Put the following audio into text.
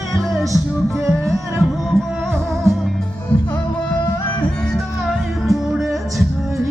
সুখের ভুবন, আমার হৃদয় পুড়ে ছাই।